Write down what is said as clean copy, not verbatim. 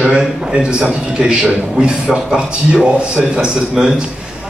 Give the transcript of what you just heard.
And the certification with third party or self-assessment.